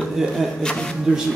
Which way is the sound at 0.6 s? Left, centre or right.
Centre.